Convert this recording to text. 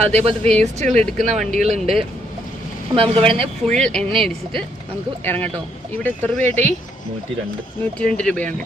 അതേപോലത്തെ വേസ്റ്റുകൾ എടുക്കുന്ന വണ്ടികളുണ്ട്. അപ്പോൾ നമുക്ക് ഇവിടെ നിന്ന് ഫുൾ എണ്ണ അടിച്ചിട്ട് നമുക്ക് ഇറങ്ങട്ടോ. ഇവിടെ എത്ര രൂപയായിട്ടേ? 102. 102 രൂപയാണ്.